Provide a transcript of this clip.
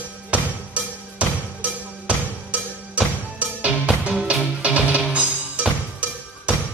(no speech)